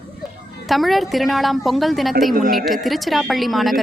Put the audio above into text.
தமிழர் திருநாளாம் பொங்கல் தினத்தை முன்னிட்டு திருச்சிராப்பள்ளி மாநகர.